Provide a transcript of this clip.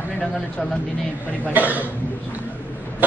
आफ्नै ढङ्गले चल्न दिने परिपाटी।